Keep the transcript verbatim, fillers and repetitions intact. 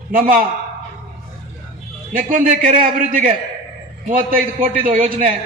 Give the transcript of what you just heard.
ನಮ್ಮ ನೆಕ್ಕುಂದಿ ಕೆರೆ ಅಭಿವೃದ್ಧಿಗೆ ಮೂವತ್ತೈದು ಕೋಟಿದು ಯೋಜನೆ.